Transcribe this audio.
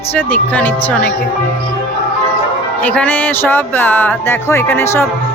দীক্ষা নিচ্ছে অনেকে। এখানে সব দেখো, এখানে সব।